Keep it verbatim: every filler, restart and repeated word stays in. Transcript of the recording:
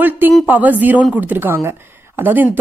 Thing power ஜீரோன்னு கொடுத்துருக்காங்க. அதாவது இந்த.